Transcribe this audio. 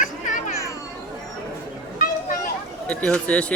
এটি হচ্ছে এশিয়া।